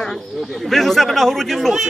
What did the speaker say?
Ви ж у себе на городі вносите.